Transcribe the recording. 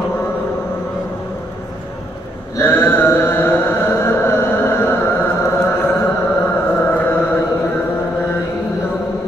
لا.